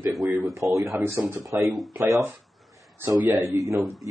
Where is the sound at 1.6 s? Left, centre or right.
Centre.